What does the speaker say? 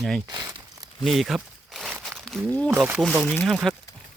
ไง นี่ครับ โอ้ดอกตูมดอกนี้งามครับ